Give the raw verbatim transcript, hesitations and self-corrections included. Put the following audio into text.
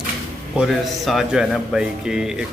और साथ जो है ना भाई की एक।